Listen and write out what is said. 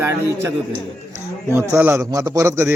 जाण्याची इच्छाच होत नाही. मग चला, मग आता परत कधी?